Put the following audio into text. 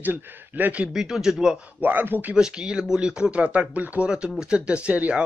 لكن بدون جدوى، وعرفوا كيفاش كيلعبوا les contre-attaques بالكرات المرتدة السريعة.